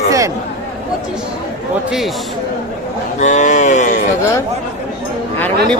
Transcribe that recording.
25,000। আর উনি।